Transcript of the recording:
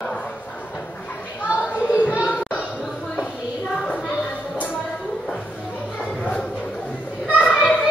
Muss wohl die Lena und den Antonio mal suchen.